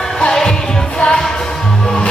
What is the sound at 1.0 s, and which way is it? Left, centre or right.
Music, left.